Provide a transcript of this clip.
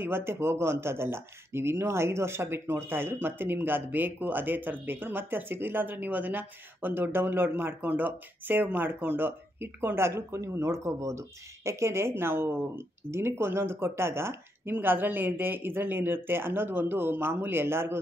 ಇವತ್ತೇ ಹೋಗೋ ಅಂಥದ್ದಲ್ಲ. ನೀವು ಇನ್ನೂ 5 ವರ್ಷ ಬಿಟ್ಟು ನೋಡ್ತಾಯಿದ್ರು ಮತ್ತೆ ನಿಮ್ಗೆ ಅದು ಬೇಕು, ಅದೇ ಥರದ್ದು ಬೇಕು ಮತ್ತೆ ಅದು ಸಿಗು. ಇಲ್ಲಾಂದರೆ ನೀವು ಅದನ್ನು ಒಂದು ಡೌನ್ಲೋಡ್ ಮಾಡಿಕೊಂಡು ಸೇವ್ ಮಾಡಿಕೊಂಡು ಇಟ್ಕೊಂಡಾಗಲೂ ನೀವು ನೋಡ್ಕೋಬೋದು. ಯಾಕೆಂದರೆ ನಾವು ದಿನಕ್ಕೆ ಒಂದೊಂದು ಕೊಟ್ಟಾಗ ನಿಮ್ಗೆ ಅದರಲ್ಲಿ ಏನಿದೆ, ಇದರಲ್ಲಿ ಏನಿರುತ್ತೆ ಅನ್ನೋದು ಒಂದು ಮಾಮೂಲಿ ಎಲ್ಲರಿಗೂ.